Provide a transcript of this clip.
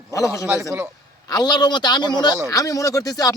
ভালো ফসল পেয়েছেন। আল্লাহর রহমতে আমি মনে করতেছি।